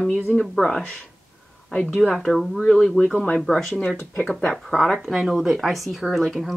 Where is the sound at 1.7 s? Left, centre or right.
Left.